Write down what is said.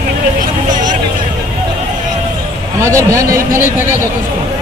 আমাদের ভ্যান এইখানেই থাকা যথেষ্ট।